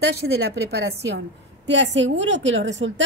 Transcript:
Detalle de la preparación. Te aseguro que los resultados.